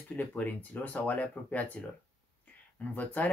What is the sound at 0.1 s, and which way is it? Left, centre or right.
Speech, left.